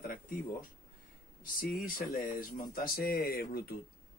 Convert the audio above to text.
Atractivos si se les montase Bluetooth.